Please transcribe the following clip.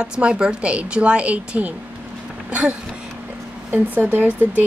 That's my birthday, July 18. And so there's the date.